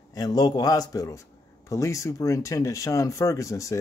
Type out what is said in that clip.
and local hospitals. Police Superintendent Sean Ferguson said.